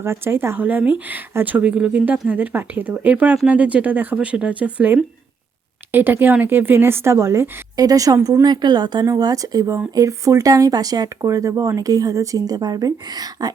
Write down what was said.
গাছ চাই তাহলে আমি ছবিগুলো কিন্তু আপনাদের পাঠিয়ে দেবো। এরপর আপনাদের যেটা দেখাবো সেটা হচ্ছে ফ্লেম। এটাকে অনেকে ভেনেস্তা বলে। এটা সম্পূর্ণ একটা লতানো গাছ এবং এর ফুলটা আমি পাশে অ্যাড করে দেবো, অনেকেই হয়তো চিনতে পারবেন। আর